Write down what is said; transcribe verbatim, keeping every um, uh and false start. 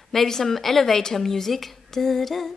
Maybe some elevator music. Da, da.